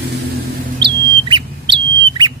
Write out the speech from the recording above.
(no speech)